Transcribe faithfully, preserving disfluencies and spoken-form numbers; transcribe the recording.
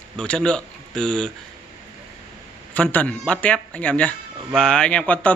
Đồ chất lượng từ phân tần bát tép anh em nhé. Và anh em quan tâm.